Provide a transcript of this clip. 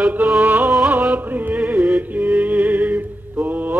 Τετρακρίτη.